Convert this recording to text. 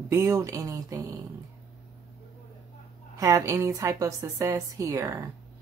Build anything. Have any type of success here.